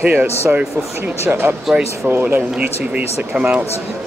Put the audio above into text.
Here, so for future upgrades for new TVs that come out,